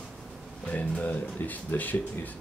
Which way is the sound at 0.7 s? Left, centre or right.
Left.